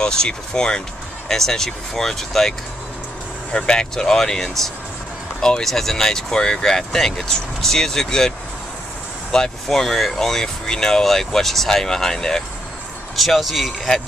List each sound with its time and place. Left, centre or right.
0.0 s speech: centre
3.5 s speech: centre
9.3 s speech: centre